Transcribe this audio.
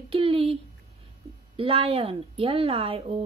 Killi. Lion, LION.